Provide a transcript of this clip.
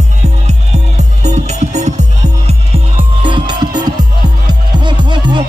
Hop, hop, hop.